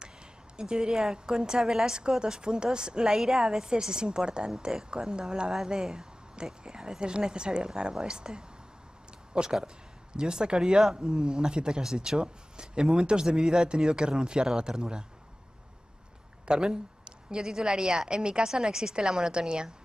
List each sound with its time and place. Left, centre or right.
0.6 s a woman's voice: centre
16.4 s a woman's voice: centre